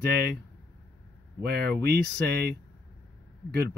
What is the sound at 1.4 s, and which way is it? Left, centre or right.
Speech, right.